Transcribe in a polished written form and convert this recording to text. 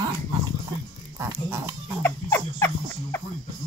Nuestra gente. Hoy en Noticias Univisión 41.